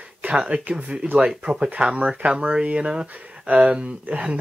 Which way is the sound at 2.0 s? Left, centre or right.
Right.